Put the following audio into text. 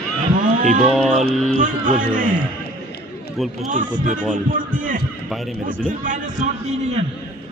এই বল গোল হলো না, গোল পোস্টের উপর দিয়ে বল বাইরে মেরে দিল। বাইরে শট দিয়ে নিলেন।